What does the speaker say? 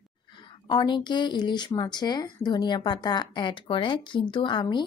অনেকে ইলিশ মাছে ধনিয়া পাতা অ্যাড করে, কিন্তু আমি